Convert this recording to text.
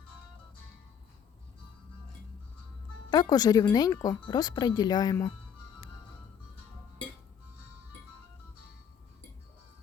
Також рівненько розподіляємо.